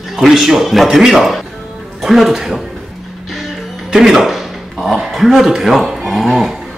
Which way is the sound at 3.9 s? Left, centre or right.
Centre.